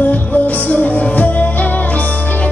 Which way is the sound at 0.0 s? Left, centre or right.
Left.